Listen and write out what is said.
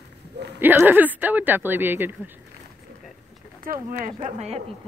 Yeah, that would definitely be a good question. Don't worry, I brought my EpiPen.